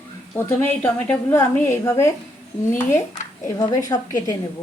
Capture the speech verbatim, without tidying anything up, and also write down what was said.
প্রথমে এই টমেটোগুলো আমি এইভাবে নিয়ে এইভাবে সব কেটে নেব।